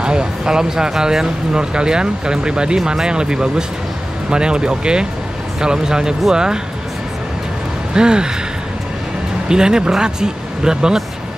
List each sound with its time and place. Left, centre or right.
0.0 s speech: right
7.9 s speech: centre
9.5 s speech: centre